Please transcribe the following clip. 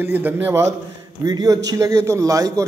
लिए धन्यवाद। वीडियो अच्छी लगे तो लाइक और।